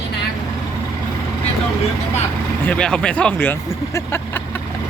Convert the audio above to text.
นาง แม่ทองเหลืองในบ้าน ไปเอาแม่ทองเหลือง